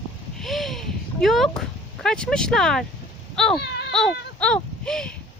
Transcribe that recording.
Yok. Kaçmışlar. Au, au, au.